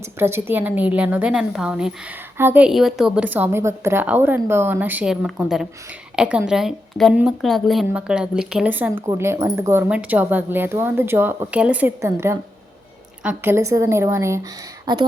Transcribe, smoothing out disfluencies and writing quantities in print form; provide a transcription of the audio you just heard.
ಪ್ರಚಿತಿಯನ್ನು ನೀಡಲಿ ಅನ್ನೋದೇ ನನ್ನ ಭಾವನೆ. ಹಾಗೆ ಇವತ್ತು ಒಬ್ಬರು ಸ್ವಾಮಿ ಭಕ್ತರ ಅವ್ರ ಅನುಭವವನ್ನು ಶೇರ್ ಮಾಡ್ಕೊತಾರೆ. ಯಾಕಂದ್ರೆ ಗಂಡು ಮಕ್ಕಳಾಗಲಿ ಹೆಣ್ಮಕ್ಳಾಗಲಿ ಕೆಲಸ ಅಂದ ಕೂಡಲೇ ಒಂದು ಗೌರ್ಮೆಂಟ್ ಜಾಬ್ ಆಗಲಿ ಅಥವಾ ಒಂದು ಜಾಬ್ ಕೆಲಸ ಇತ್ತಂದ್ರೆ ಆ ಕೆಲಸದ ನಿರ್ವಹಣೆ ಅಥವಾ.